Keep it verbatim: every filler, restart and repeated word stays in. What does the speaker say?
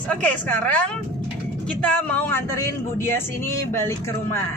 Oke, sekarang kita mau nganterin Bu Dias ini balik ke rumah.